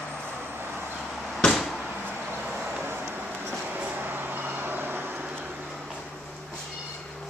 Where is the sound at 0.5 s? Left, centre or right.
Right.